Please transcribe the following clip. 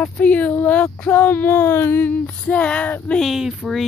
I feel like someone set me free.